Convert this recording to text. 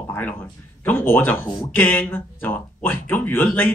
擺落去。咁我就好驚咧，就話喂，咁如果呢？